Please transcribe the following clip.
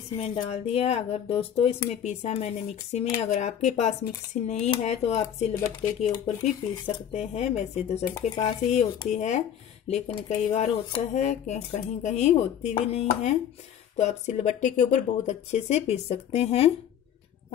इसमें डाल दिया। अगर दोस्तों इसमें पीसा मैंने मिक्सी में, अगर आपके पास मिक्सी नहीं है तो आप सिलबट्टे के ऊपर भी पीस सकते हैं। वैसे तो सबके पास ही होती है, लेकिन कई बार होता है कि कहीं कहीं होती भी नहीं है, तो आप सिलबट्टे के ऊपर बहुत अच्छे से पीस सकते हैं।